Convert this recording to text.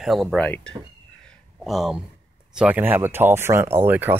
Hella Bright. So I can have a tall front all the way across.